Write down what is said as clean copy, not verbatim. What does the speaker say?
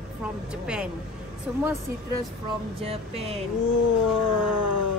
From Japan. Semua citrus from Japan. Wow.